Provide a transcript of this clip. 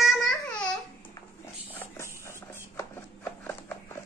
है।